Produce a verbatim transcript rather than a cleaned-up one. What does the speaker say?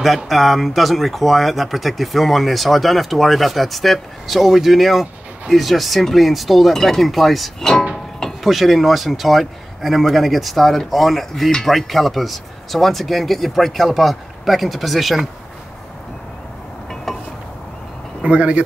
That um, doesn't require that protective film on there, so I don't have to worry about that step. So all we do now is just simply install that back in place, push it in nice and tight, and then we're gonna get started on the brake calipers. So once again, get your brake caliper back into position, and we're gonna get